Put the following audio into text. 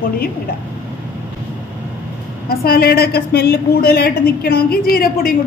പൊടിയും ഇടാം. മസാലയുടെയൊക്കെ സ്മെല്ല് കൂടുതലായിട്ട് നിൽക്കണമെങ്കിൽ ജീരപ്പൊടിയും കൂടി.